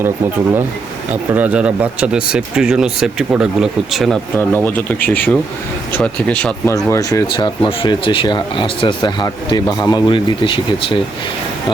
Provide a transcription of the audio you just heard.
রহমতুল্লাহ। আপনারা যারা বাচ্চাদের সেফটির জন্য সেফটি প্রোডাক্টগুলো খুঁজছেন, আপনার নবজাতক শিশু 6 থেকে 7 মাস বয়স হয়েছে, 8 মাস হয়েছে, সে আস্তে আস্তে হাঁটতে বা হামাগুড়ি দিতে শিখেছে।